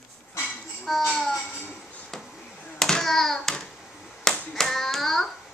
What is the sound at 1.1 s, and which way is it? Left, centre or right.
Music, centre.